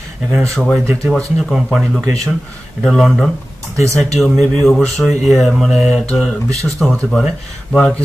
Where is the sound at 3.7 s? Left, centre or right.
Right.